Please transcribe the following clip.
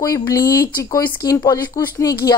कोई ब्लीच, कोई skin polish कुछ नहीं किया।